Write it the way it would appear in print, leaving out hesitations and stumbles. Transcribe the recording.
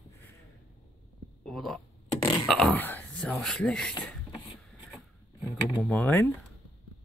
Oder? Ah, ist auch schlecht. Dann gucken wir mal rein.